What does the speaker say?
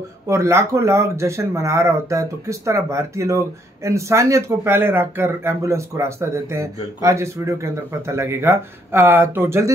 और लाखों लाख जश्न मना रहा होता है, तो किस तरह भारतीय लोग इंसानियत को पहले रखकर एम्बुलेंस को रास्ता देते हैं, आज इस वीडियो के अंदर पता लगेगा। तो जल्दी।